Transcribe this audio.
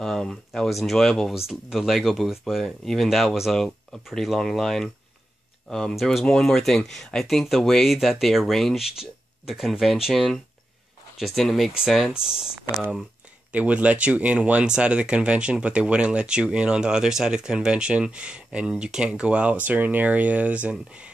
That was enjoyable was the Lego booth, but even that was a pretty long line. There was one more thing. I think the way that they arranged the convention just didn't make sense. They would let you in one side of the convention, but they wouldn't let you in on the other side of the convention, and you can't go out certain areas. And